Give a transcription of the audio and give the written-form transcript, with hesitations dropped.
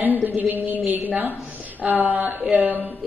Giving me Meghna.